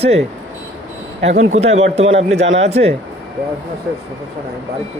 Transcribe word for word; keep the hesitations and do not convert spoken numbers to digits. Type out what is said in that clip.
আছে? এখন কোথায় বর্তমান আপনি জানা আছে? পড়াশোনা শেষ, সমস্যা নাই, বাড়িতে।